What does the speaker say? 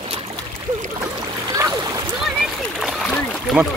Come on.